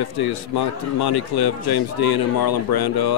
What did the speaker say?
50s, Monty Clift, James Dean, and Marlon Brando.